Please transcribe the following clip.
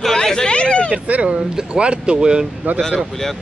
El tercero, weón. Cuarto, weón. No, tercero.